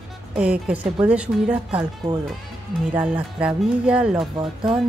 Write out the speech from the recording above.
Que se puede subir hasta el codo. Mirad las trabillas, los botones.